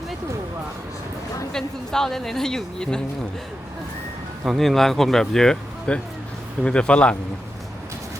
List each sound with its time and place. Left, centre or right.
1.5 s a woman's voice: centre
4.4 s a woman's voice: centre